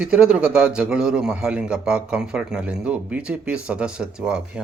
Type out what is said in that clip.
ಚಿತ್ರದುರ್ಗದ ಜಗಳೂರು ಮಹಾಲಿಂಗಪ್ಪ ಕಂಫರ್ಟ್ನಲ್ಲಿಂದು ಬಿಜೆಪಿ ಸದಸ್ಯತ್ವ ಅಭಿಯಾನ.